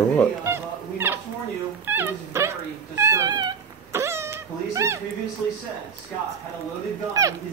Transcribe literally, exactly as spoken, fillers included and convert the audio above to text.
What? But we must warn you, it is very disturbing. Police had previously said Scott had a loaded gun with his